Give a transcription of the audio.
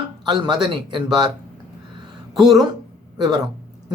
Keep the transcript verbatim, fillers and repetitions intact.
அல் மதனி என்பார் கூறும் விவரம்.